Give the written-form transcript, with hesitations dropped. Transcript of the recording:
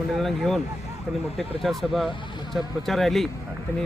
मंडळींना घेऊन त्यांनी मोठे प्रचार सभा, प्रचार रॅली त्यांनी.